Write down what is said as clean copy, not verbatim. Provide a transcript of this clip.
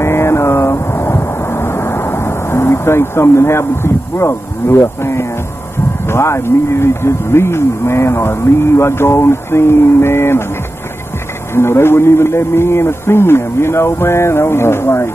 Man, we think something happened to your brother, you know what I'm saying? So I immediately just leave, man, or leave, I go on the scene, man, and, you know, they wouldn't even let me in to see him, you know, man. I was just like,